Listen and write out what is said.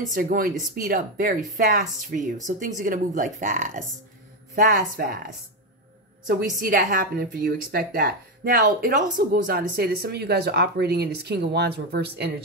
Are going to speed up very fast for you. So things are going to move like fast, fast, fast. So we see that happening for you. Expect that. Now, it also goes on to say that some of you guys are operating in this King of Wands reverse energy.